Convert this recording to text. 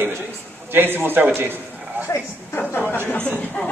Jason, we'll start with Jason.